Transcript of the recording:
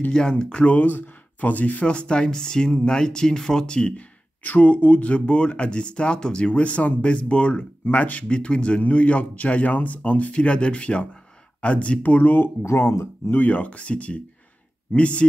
Lillian Close, for the first time since 1940, threw out the ball at the start of the recent baseball match between the New York Giants and Philadelphia at the Polo Ground, New York City. Mrs.